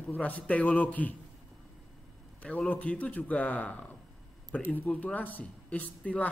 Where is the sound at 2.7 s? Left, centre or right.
Centre.